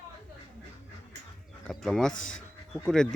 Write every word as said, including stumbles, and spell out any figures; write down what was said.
কাতলা মাছ পুকুরে।